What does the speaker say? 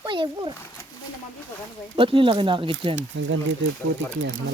Ba't nila kinakagit yan? Hanggang dito yung putik niya.